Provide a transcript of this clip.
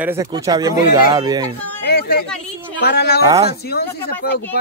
Se escucha bien vulgar, bien. Para la votación sí se puede ocupar.